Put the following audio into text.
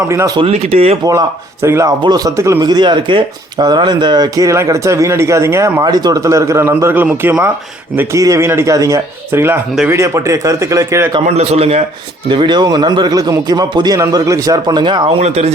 அப்படின்னா சொல்லிக்கிட்டே போகலாம். சரிங்களா? அவ்வளோ சத்துக்கள் மிகுதியாக இருக்குது. அதனால் இந்த கீரையெல்லாம் கிடைச்சா வீணடிக்காதீங்க. மாடி தோட்டத்தில் இருக்கிற நண்பர்கள் முக்கியமாக இந்த கீரையை வீணடிக்காதீங்க. சரிங்களா? இந்த வீடியோ பற்றிய கருத்துக்களை கீழே கமெண்ட்டில் சொல்லுங்கள். இந்த வீடியோ உங்கள் நண்பர்களுக்கு, முக்கியமாக புதிய நண்பர்களுக்கு ஷேர் பண்ணுங்கள். அவங்களும் தெரிஞ்சு.